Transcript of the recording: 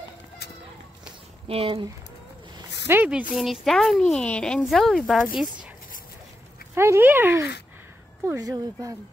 And Baby Zin is down here, and Zoe Bug is right here. Poor Zoe Bug.